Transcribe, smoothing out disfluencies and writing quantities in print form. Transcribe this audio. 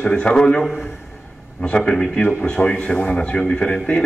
Ese desarrollo nos ha permitido pues hoy ser una nación diferente.